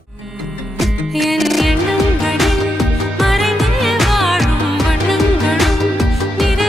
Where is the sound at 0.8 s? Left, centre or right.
Centre.